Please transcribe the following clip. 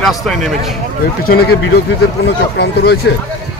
রাস্তায় নেমেছি। এর পিছনে কি বিরোধীদের কোনো চক্রান্ত রয়েছে?